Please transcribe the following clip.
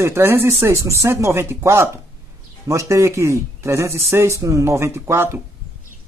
306 com 194, nós teríamos aqui 306 com 94.